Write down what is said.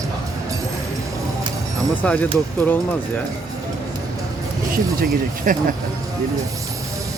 Ama sadece doktor olmaz ya. Şimdi çekecek. Geliyor.